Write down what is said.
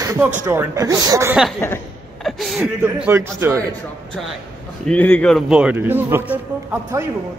The bookstore and pick up part of the deal. The bookstore. Try it, Trump. Try it. You need to go to Borders. You know who wrote that book? I'll tell you who wrote.